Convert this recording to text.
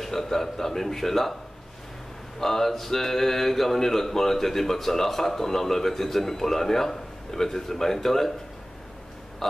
יש לה את הטעמים שלה. אז גם אני לא אטמון את ידי בצלחת, אמנם לא הבאתי את זה מפולניה, הבאתי את זה מהאינטרנט.